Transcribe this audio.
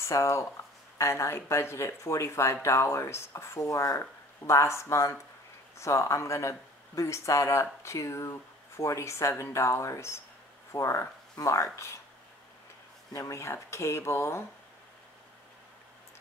And I budgeted $45 for last month, so I'm going to boost that up to $47 for March. And then we have cable.